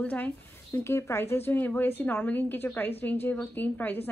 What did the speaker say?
जाएँ, क्योंकि प्राइजेस जो हैं वो ऐसी नॉर्मली इनकी जो प्राइस रेंज है वो तीन प्राइजेस।